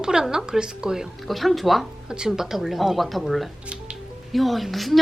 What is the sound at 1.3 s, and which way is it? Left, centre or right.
Speech, centre.